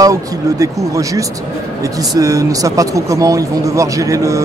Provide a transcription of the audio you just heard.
ou qui le découvrent juste et qui ne savent pas trop comment ils vont devoir gérer le